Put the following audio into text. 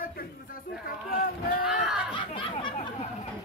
Que el Cruz Azul campeón, güey.